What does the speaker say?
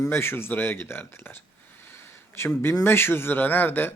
1500 liraya giderdiler. Şimdi 1500 lira nerede?